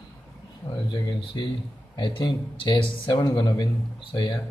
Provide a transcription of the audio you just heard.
So as you can see, I think J7 gonna win. So yeah.